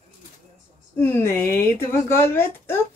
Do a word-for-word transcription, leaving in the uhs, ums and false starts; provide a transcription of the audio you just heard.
Nej, inte på golvet. Upp.